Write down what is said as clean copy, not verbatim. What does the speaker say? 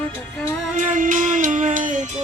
Katulad mo na may.